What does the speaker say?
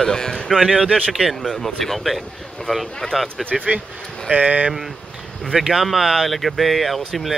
נו, אני יודע שכן מוצאים הרבה, אבל אתה ספציפי. וגם לגבי, עושים.